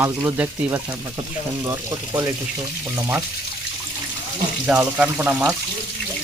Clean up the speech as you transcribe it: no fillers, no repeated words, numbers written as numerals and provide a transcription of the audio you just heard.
মাছগুলো দেখতেই পাচ্ছেন আপনার কত সুন্দর, কত কোয়ালিটি সম্পূর্ণ মাছ, যা হলো কানপোনা মাছ।